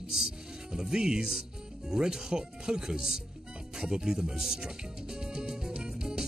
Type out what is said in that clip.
And of these, red hot pokers are probably the most striking.